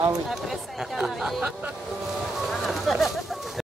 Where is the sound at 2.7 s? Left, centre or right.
Centre.